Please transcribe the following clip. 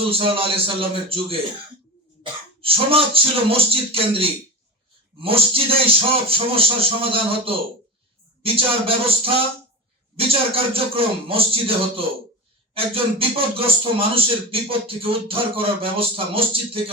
সাল্লাল্লাহু আলাইহি সাল্লামের যুগে সমাজ ছিল মসজিদ কেন্দ্রিক। মসজিদেই সব সমস্যার সমাধান হতো। বিচার ব্যবস্থা, বিচার কার্যক্রম মসজিদে হতো। একজন বিপদগ্রস্ত মানুষের বিপদ থেকে উদ্ধার করার ব্যবস্থা মসজিদ থেকে।